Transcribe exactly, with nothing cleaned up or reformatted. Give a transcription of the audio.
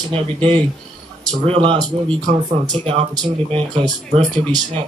And every day to realize where we come from. Take that opportunity, man, because breath can be snatched.